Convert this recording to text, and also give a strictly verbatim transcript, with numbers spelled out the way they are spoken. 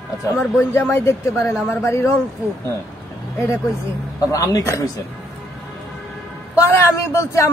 আচ্ছা। আমার বোন জামাই দেখতে পারেন, আমার বাড়ি রংপুর। হ্যাঁ। এটা কইছি। তারপর আপনি কি কইছেন? পরে আমি বলছি।